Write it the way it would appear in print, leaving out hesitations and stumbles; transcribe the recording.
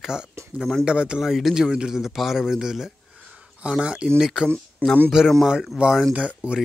இந்த மண்டபத்தெல்லாம் இடிஞ்சு விழுந்துருது இந்த பாறை விழுந்ததில். ஆனால் இன்றைக்கும் நம்பெருமாள் வாழ்ந்த ஒரு